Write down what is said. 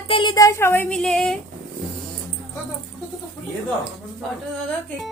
হাততালি দাও সবাই মিলে। ফটো দাদা কেক।